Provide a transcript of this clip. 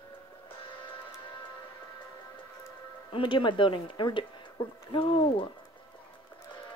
I'm gonna do my building, and we're no.